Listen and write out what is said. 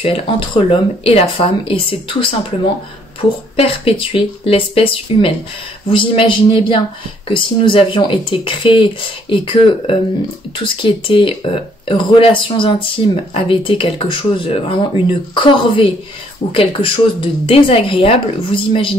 Entre l'homme et la femme, et c'est tout simplement pour perpétuer l'espèce humaine. Vous imaginez bien que si nous avions été créés et que tout ce qui était relations intimes avait été quelque chose, vraiment une corvée ou quelque chose de désagréable, vous imaginez